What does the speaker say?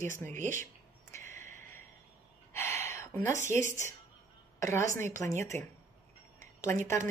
Интересную вещь. У нас есть разные планеты, планетарные.